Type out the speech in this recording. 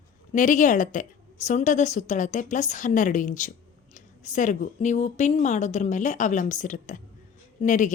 ನೆರಿಗೆ ಅಳತೆ ಸೊಂಟದ ಸುತ್ತಳತೆ ಪ್ಲಸ್ 12 ಇಂಚು. ಸೆರಗು ನೀವು ಪಿನ್ ಮಾಡೋದ್ರ ಮೇಲೆ ಅವಲಂಬಿಸಿರುತ್ತೆ. ನೆರಿಗೆ.